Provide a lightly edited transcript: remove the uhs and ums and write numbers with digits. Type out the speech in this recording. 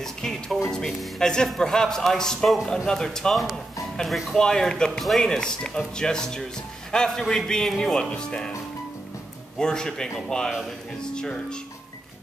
His key towards me, as if perhaps I spoke another tongue and required the plainest of gestures, after we'd been, you understand, worshipping a while in his church.